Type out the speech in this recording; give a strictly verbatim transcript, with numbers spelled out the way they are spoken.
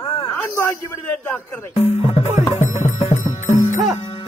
நான் வாங்கி விடுவேன் ஜாக்கிரதை.